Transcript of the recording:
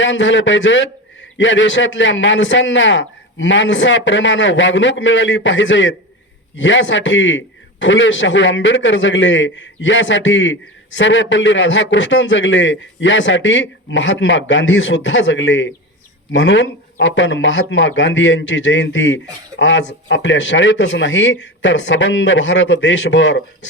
झालं पाहिजे. या देशातल्या माणसांना माणसाप्रमाणे वागणूक मिळाली पाहिजेत. यासाठी फुले शाहू आंबेडकर जगले, यासाठी सर्वपल्ली राधाकृष्णन जगले, यासाठी महात्मा गांधी सुद्धा जगले. म्हणून आपण महात्मा गांधी यांची जयंती आज आपल्या शाळेतच नाही तर सबंध भारत देशभर.